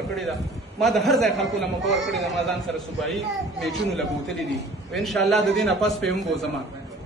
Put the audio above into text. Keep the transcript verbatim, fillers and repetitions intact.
ورکړې ده، ما د هر ځای خلکو له موقع ورکړې ده، ما ځان سره صوبایي میچونو له بوتلي دي، او انشاءالله د دې نه پس به هم بوځم.